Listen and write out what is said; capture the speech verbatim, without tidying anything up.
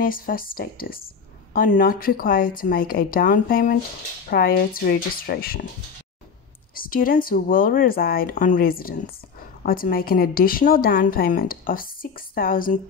N S F A S status are not required to make a down payment prior to registration. Students who will reside on residence are to make an additional down payment of six thousand.